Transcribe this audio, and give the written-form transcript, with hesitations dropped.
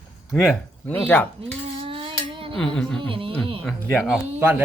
เนี่ยมันต้องจับ นี่ไงนี่นี่นี่ เรียกเอาตอน